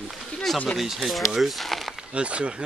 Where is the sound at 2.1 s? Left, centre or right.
Centre.